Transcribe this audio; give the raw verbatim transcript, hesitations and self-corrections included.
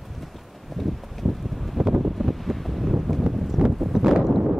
(no speech)